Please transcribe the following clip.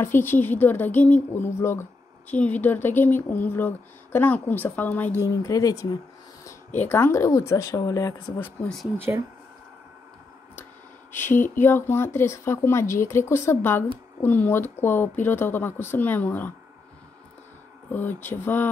Ar fi 5 videouri de gaming, un vlog. 5 videouri de gaming, un vlog. Că n-am cum să fac mai gaming, credeți-mă. E cam greuț așa o leacă, să vă spun sincer. Și eu acum trebuie să fac o magie. Cred că o să bag un mod cu pilot automat, cum se numea, mă, ăla? Ceva.